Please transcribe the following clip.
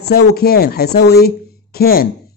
هتساوي can، هيساوي إيه؟ Can.